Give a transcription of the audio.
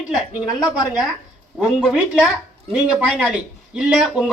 வீட்டில் நீங்க நல்லா பாருங்க, உங்க வீட்டில் நீங்க பயனாளி இல்ல, உங்க.